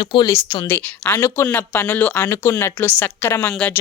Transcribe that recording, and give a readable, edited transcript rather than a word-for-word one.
అనుకూలిస్తుంది. అనుకున్న పనులు అనుకున్నట్లు సక్రమంగా.